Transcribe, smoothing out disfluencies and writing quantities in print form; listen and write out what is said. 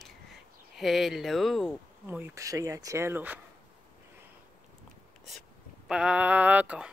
Hello, mój przyjacielu. Spoko.